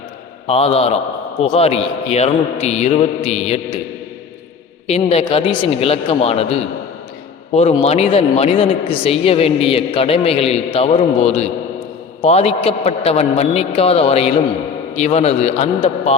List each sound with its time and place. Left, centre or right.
0.4 s a man's voice: centre
4.9 s a man's voice: centre